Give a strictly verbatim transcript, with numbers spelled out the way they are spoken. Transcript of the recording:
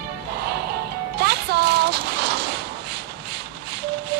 That's all.